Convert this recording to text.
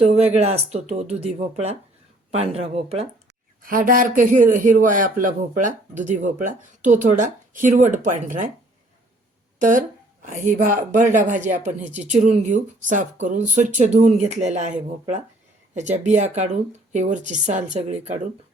तो वेगळा असतो तो दुधी भोपळा, पांढरा भोपळा. हा डार्क हिरवा आहे आपला भोपळा, दुधी भोपळा, तो थोडा हिरवट पांढरा आहे. तर ही भरडा भाजी आपण ह्याची चिरून घेऊ, साफ करून स्वच्छ धुवून घेतलेला आहे भोपळा. ह्याच्या बिया काढून, हे वरची साल सगळी काढून.